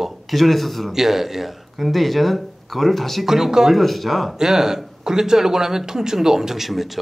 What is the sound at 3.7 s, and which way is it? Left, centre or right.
Speech, centre.